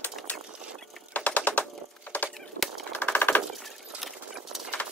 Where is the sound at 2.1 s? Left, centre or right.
Left.